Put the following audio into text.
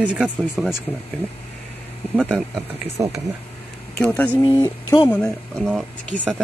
治活動忙しくなってね。またかけそうかな。今日多治見、今日もね、喫茶店。